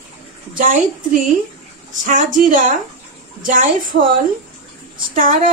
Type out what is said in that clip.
জায়িত্রী, সাজিরা, জায়ফল, স্টার।